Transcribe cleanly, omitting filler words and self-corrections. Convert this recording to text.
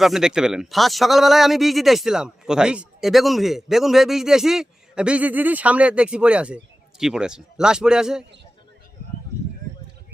আপনি দেখতে পেলেন? ফার্স্ট সকালবেলায় আমি বীজ দিতে এসেছিলাম। কোথায়? এই বেগুন ভুয়ে বীজ দিয়েছি। বীজ দিতে দিতে সামনে দেখছি পড়ে আছে। কি পড়েছে? লাশ পড়ে আছে।